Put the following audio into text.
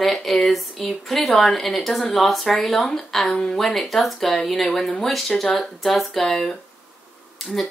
It is you put it on and it doesn't last very long, and when it does go, you know, when the moisture does go and the